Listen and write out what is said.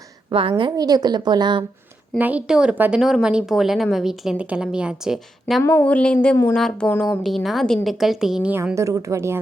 வாங்க வீடியோக்குள்ளே போகலாம். நைட்டு ஒரு 11 மணி போல் நம்ம வீட்டிலேருந்து கிளம்பியாச்சு. நம்ம ஊர்லேருந்து மூணார் போனோம் அப்படின்னா திண்டுக்கல், தேனி அந்த ரூட் வழியாக.